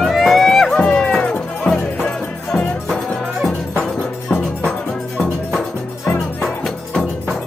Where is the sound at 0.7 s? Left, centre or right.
Centre.